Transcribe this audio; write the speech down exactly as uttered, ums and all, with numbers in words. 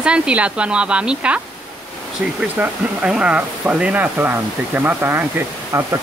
Senti la tua nuova amica? Sì, questa è una falena atlante, chiamata anche.